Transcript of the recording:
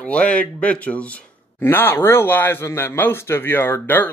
Leg bitches. Not realizing that most of you are dirt.